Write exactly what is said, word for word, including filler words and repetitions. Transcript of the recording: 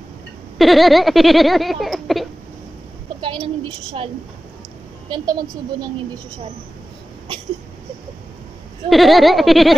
Pagkain ng hindi sosyal. Ganito magsubo ng hindi sosyal. Subo!